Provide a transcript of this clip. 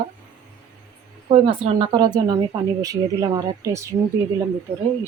কই মাছ রান্না করার জন্য আমি পানি বসিয়ে দিলাম, আর একটা স্ট্রিং দিয়ে দিলাম ভিতরে।